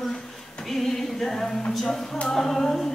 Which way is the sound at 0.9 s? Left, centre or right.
Centre.